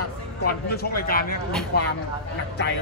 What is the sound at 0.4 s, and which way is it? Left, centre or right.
Speech, left.